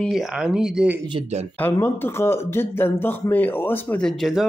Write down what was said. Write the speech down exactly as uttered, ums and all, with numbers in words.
عنيدة جدا. هالمنطقة جدا ضخمة وأثبتت جدارة.